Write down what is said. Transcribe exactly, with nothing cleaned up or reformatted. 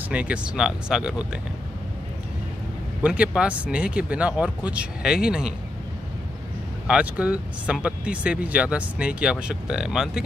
स्नेह के सागर होते हैं। उनके पास स्नेह के बिना और कुछ है ही नहीं। आजकल संपत्ति से भी ज़्यादा स्नेह की आवश्यकता है, मानते?